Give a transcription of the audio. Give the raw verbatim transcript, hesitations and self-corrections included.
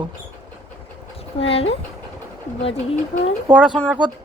কি পড়াবে? বজগিরি পড়াবে। পড়াশোনা।